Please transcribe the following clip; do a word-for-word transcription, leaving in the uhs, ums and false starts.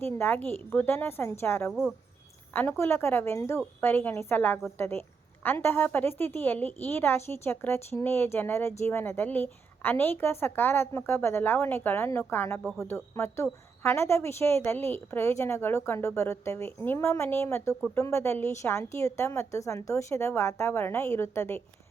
ದಿಂದಾಗಿ ಬುಧನ ಸಂಚಾರವು ಅನುಕೂಲಕರವೆಂದು ಪರಿಗಣಿಸಲಾಗುತ್ತದೆ. ಅಂತಹ ಪರಿಸ್ಥಿತಿಯಲ್ಲಿ ಈ ರಾಶಿ ಚಕ್ರ ಚಿಹ್ನೆಯ ಜನರ ಜೀವನದಲ್ಲಿ ಅನೇಕ ಸಕಾರಾತ್ಮಕ ಬದಲಾವಣೆಗಳನ್ನು ಕಾಣಬಹುದು ಮತ್ತು ಹಣದ ವಿಷಯದಲ್ಲಿ ಪ್ರಯೋಜನಗಳು ಕಂಡುಬರುತ್ತವೆ. ನಿಮ್ಮ ಮನೆ ಮತ್ತು ಕುಟುಂಬದಲ್ಲಿ ಶಾಂತಿಯುತ ಮತ್ತು ಸಂತೋಷದ ವಾತಾವರಣ ಇರುತ್ತದೆ.